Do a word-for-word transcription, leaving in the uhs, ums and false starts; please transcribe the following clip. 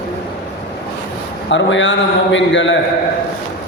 அருமையான மோமின்களை.